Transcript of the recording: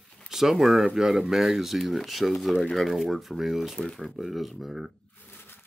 Somewhere I've got a magazine that shows that I got an award from Alias Wavefront, but it doesn't matter.